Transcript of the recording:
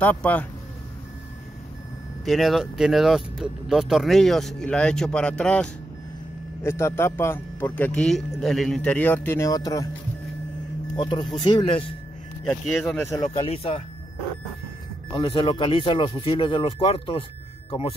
Tapa tiene dos tornillos y la echo para atrás esta tapa, porque aquí en el interior tiene otros fusibles, y aquí es donde se localizan los fusibles de los cuartos. Como se